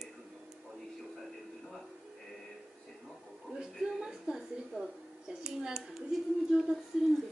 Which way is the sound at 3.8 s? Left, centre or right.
Centre.